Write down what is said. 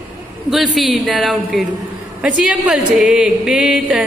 ગુલ્ફીના round કર્યું. પછી Apple છે, 1, 2, 3.